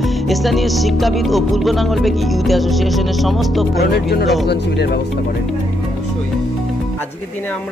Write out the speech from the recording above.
স্থানীয় শিক্ষাবিদ ও পূর্ব নাঙ্গলবেকি ইউথ অ্যাসোসিয়েশনের সমস্ত কর্মীবৃন্দ। জন্য রক্তদান শিবিরের ব্যবস্থা করেন। অবশ্যই আজকের দিনে আমরা।